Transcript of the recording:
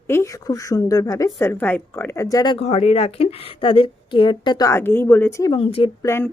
এই খুব সুন্দরভাবে সারভাইভ করে। আর যারা ঘরে রাখেন তাদের কেয়ারটা তো আগেই বলেছি, এবং জেড প্ল্যান্ট।